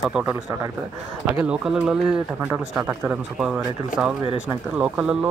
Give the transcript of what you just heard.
ತೋಟಗಳು ಸ್ಟಾರ್ಟ್ ಆಗ್ತದೆ. ಹಾಗೆ ಲೋಕಲ್ಗಳಲ್ಲಿ ಟೊಮೆಟೊಗಳು ಸ್ಟಾರ್ಟ್ ಆಗ್ತಾರೆ, ಒಂದು ಸ್ವಲ್ಪ ರೇಟಲ್ಲಿ ಸಹ ವೇರಿಯೇಷನ್ ಆಗ್ತದೆ ಲೋಕಲಲ್ಲೂ.